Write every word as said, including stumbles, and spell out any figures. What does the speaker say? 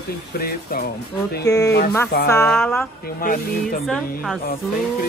Tem preta, ó. Ok, tem marsala, tem o marinho também, azul. Ó, sempre.